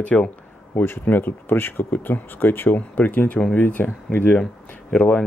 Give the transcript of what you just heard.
Хотел. Ой, что-то у меня тут прыщ какой-то вскочил. Прикиньте, вон, видите, где Ирландия.